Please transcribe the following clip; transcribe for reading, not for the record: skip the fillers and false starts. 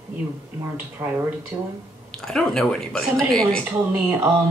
You weren't a priority to him? I don't know anybody in the Navy. Somebody once told me all